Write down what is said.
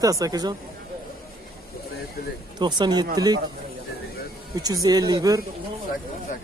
Akajon. 97lik 351.